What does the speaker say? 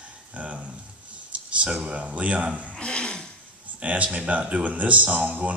So Leon asked me about doing this song, Going